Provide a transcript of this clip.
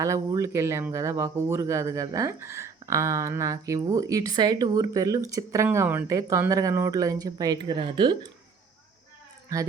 చాలా ఊళ్ళకి వెళ్ళాము కదా, ఒక ఊరు కాదు కదా. నాకు ఇటు సైడ్ ఊరి పేర్లు చిత్రంగా ఉంటాయి, తొందరగా నోట్లో నుంచి బయటకు రాదు. అది.